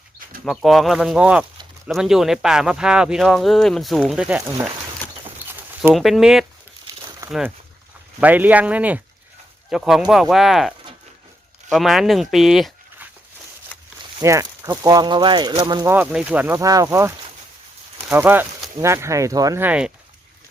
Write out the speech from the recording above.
มากองแล้วมันงอก แล้วมันอยู่ในป่ามะพร้าวพี่น้องเอ้ยมันสูงด้วยแท้น่ะ สูงเป็นเมตร นะ ใบเลี้ยงนะนี่ เจ้าของบอกว่า ประมาณ1 ปี เนี่ยเขากองเอาไว้ แล้วมันงอกในสวนมะพร้าวเขาก็งัดให้ถอนให้